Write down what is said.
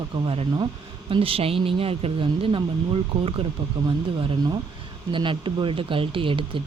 பக்கம் வரணும். வந்து ஷைனிங்காக இருக்கிறது வந்து நம்ம நூல் கோர்க்கிற பக்கம் வந்து வரணும். இந்த நட்டு போல்ட்டை கழட்டி எடுத்துட்டு.